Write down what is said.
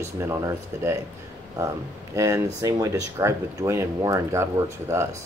Men on earth today. And the same way described with Duane and Warren, God works with us.